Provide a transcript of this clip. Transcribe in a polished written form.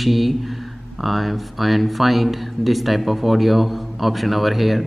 And find this type of audio option over here.